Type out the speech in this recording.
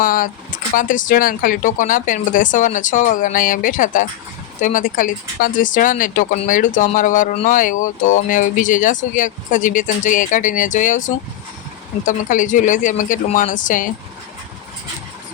35 જણાને ખાલી ટોકન આપે ને બધા સવારના 6 વાગ્યાના અહીંયા બેઠા હતા, તો એમાંથી ખાલી 35 જણાને જ ટોકન મળ્યું. તો અમારો વારો ન આવ્યો, તો અમે હવે બીજે જાશું ક્યાંક, હજી બે ત્રણ જગ્યાએ કાઢીને જોઈ આવશું. તમે ખાલી જોઈ લો અત્યારમાં કેટલું માણસ છે અહીંયા.